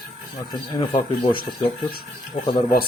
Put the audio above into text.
Bakın en ufak bir boşluk yoktur. O kadar.